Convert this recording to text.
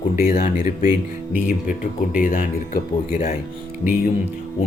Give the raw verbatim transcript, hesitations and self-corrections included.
கொண்டேதான் இருப்பேன். நீயும் பெற்றுக்கொண்டேதான் இருக்கப் போகிறாய். நீயும் உன்.